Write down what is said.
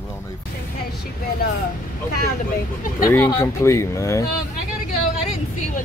In case she been calling me. Reading complete, man. I gotta go. I didn't see what.